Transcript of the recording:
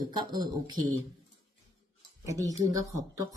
ก็โอเค ก็ดีขึ้นก็ขอบต้อง